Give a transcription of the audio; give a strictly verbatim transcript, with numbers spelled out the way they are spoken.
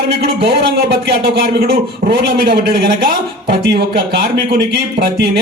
కార్మికుడు, గౌరవంగా బతికే ఆటో కార్మికుడు రోడ్ల మీద పడ్డాడు గనక ప్రతి ఒక్క కార్మికునికి ప్రతి.